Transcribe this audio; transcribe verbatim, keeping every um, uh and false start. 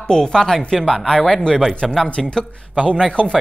Apple phát hành phiên bản i O S mười bảy chấm năm chính thức và hôm nay không phải.